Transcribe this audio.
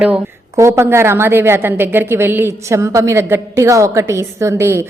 కోపంగా రమాదేవి అతని దగ్గరికి వెళ్లి చెంప మీద గట్టిగా ఒకటి ఇస్తుంది.